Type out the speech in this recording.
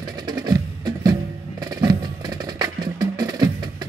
(no speech)